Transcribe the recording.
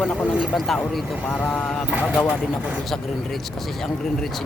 Ako ng ibang tao rito para makagawa din ako dun sa Green Ridge kasi ang Green Ridge.